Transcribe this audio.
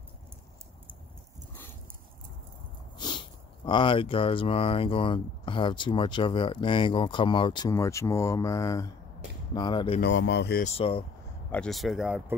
All right, guys, man, I ain't gonna have too much of it. They ain't gonna come out too much more, man. Now that they know I'm out here, so I just figure I'd pull.